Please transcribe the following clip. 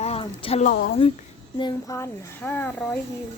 ฉลอง 1,500 วิว